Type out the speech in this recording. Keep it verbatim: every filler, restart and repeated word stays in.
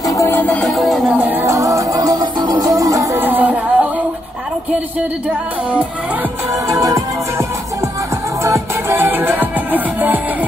거야 나 거야 나 내 목소린 좀 loud. Oh, I don't care to shut it down.